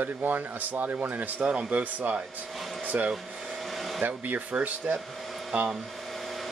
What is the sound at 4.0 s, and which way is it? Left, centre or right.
Speech, right.